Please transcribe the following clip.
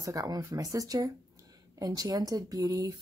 Also got one for my sister. Enchanted Beauty.